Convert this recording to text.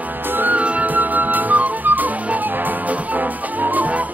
(no speech)